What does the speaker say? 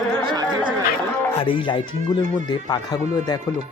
আর এই লাইটিংগুলোর মধ্যে পাখাগুলো দেখো।